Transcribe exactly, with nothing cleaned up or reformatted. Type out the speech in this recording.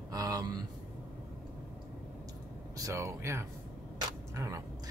Um, so, yeah, I don't know.